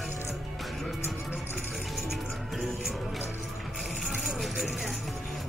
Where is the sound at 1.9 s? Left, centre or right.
Centre.